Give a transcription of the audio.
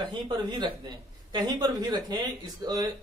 कहीं पर भी रख दें, कहीं पर भी रखें, इस।